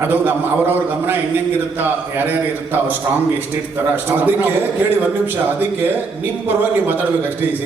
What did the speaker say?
ಅದು ಅವ್ರವ್ರ ಗಮನ ಹೆಂಗಿರುತ್ತಾ, ಯಾರ್ಯಾರು ಇರುತ್ತಾ, ಅವ್ರು ಸ್ಟ್ರಾಂಗ್ ಎಷ್ಟಿರ್ತಾರೋ ಅಷ್ಟು ಗಮನ. ಅದಕ್ಕೆ ಕೇಳಿ, ಒಂದ್ ನಿಮಿಷ. ಅದಕ್ಕೆ ನಿಮ್ ಪರವಾಗಿ ನೀವು ಮಾತಾಡ್ಬೇಕಷ್ಟೇ ಈ.